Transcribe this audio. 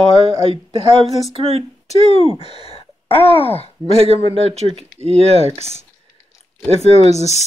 I have this card too! Ah! Mega Manectric EX. If it was a